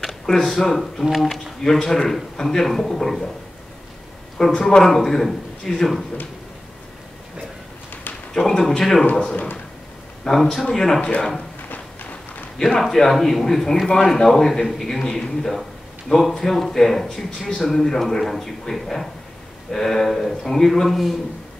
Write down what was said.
그래서 두 열차를 한 대로 묶어버리자. 그럼 출발하면 어떻게 됩니까? 찢어버리죠. 조금 더 구체적으로 봐서 남측의 연합제안. 연합제안이 우리 통일방안에 나오게 된 배경이 이겁니다. 노태우 때 77선언이라는 걸 한 직후에 통일원